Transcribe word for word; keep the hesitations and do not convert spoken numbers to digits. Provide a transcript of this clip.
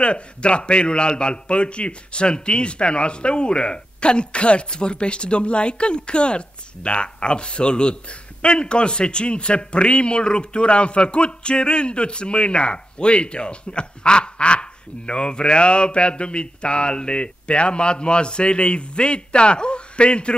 Drapelul alb al păcii să întinzi pe a noastră ură. Ca în cărți vorbești, domnule, ca în cărți. Da, absolut. În consecință, primul ruptură am făcut cerându-ți mâna. Uite-o! Nu vreau pe a dumitale, pe a mademoiselei Veta, oh. Pentru